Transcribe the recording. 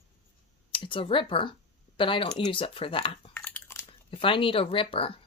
It's a ripper, but I don't use it for that. If I need a ripper,